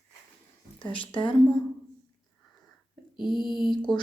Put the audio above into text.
Теж термо. І коштує.